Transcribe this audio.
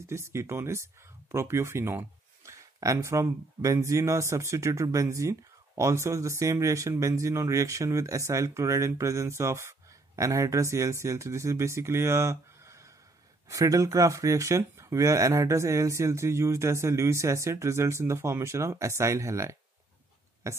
This ketone is propiophenone. And from benzene or substituted benzene, also the same reaction, benzene on reaction with acyl chloride in presence of anhydrous AlCl3. This is basically a Friedel-Crafts reaction where anhydrous AlCl3 used as a Lewis acid results in the formation of acyl halide.